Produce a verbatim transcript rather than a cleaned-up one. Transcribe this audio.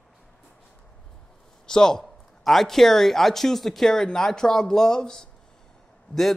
So I carry, I choose to carry nitrile gloves. They're,